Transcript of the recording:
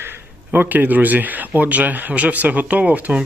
Окей, друзі, отже, вже все готово. Автомобіль.